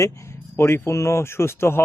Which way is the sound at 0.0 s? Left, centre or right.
Left.